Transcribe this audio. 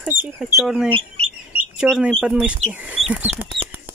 Тихо, черные, черные подмышки.